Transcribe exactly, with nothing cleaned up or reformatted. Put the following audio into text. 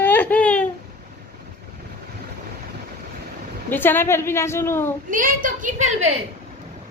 বিছানা ফেলবি না শুনু। নিয়ে তো কি ফেলবে?